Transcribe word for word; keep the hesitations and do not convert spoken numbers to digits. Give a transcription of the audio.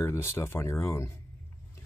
This stuff on your own.